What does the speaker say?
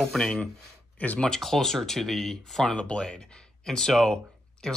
Opening is much closer to the front of the blade. And so it was